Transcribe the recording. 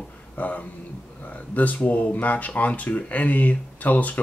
This will match onto any telescope.